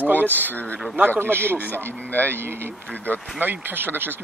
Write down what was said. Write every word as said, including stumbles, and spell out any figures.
Płuc lub na jakieś koronawirusa. inne i, i do, no i przede wszystkim.